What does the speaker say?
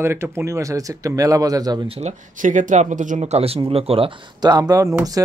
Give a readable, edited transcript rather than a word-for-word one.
একটা পূর্ণিমা শাড়ি, একটা মেলা বাজার যাবে ইনশাল্লাহ, সেক্ষেত্রে আপনাদের জন্য কালেকশনগুলো করা। তো আমরা নুরসের।